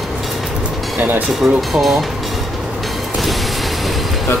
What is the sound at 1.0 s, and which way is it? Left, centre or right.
Speech, right.